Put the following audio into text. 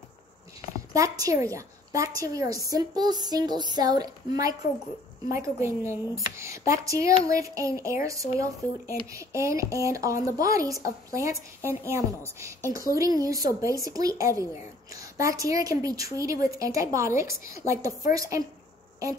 Bacteria. Bacteria are simple, single-celled microorganisms. Bacteria live in air, soil, food, and in and on the bodies of plants and animals, including you, so basically everywhere. Bacteria can be treated with antibiotics, like the first